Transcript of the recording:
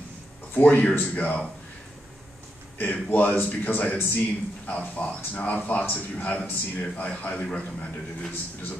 4 years ago, it was because I had seen Outfox. Now, Outfox, if you haven't seen it, I highly recommend it. It is a